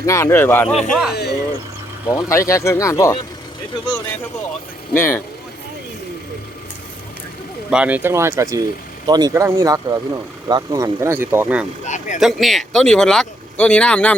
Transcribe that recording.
งานเลยบาดนี้ บอกมันไถแค่เครื่องงานพอ เทอร์โบแน่ เทอร์โบออก แน่ บาดนี้จักหน่อยก็สิ ตอนนี้กำลังมีหลักแล้วพี่น้อง หลักอยู่หั่นกำลังสิตอกน้ำ จังเนี่ย ตัวนี้เพิ่นหลัก ตัวนี้น้ำ